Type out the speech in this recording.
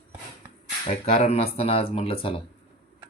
काही कारण नसताना आज म्हणलं चला.